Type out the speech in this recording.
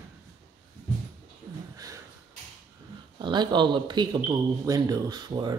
I like all the peekaboo windows for